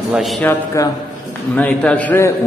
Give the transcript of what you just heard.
Площадка. На этаже.